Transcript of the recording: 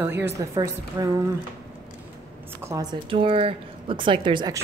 So here's the first room. It's closet door. Looks like there's extra.